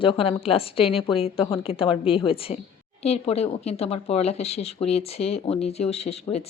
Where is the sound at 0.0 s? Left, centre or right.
Left.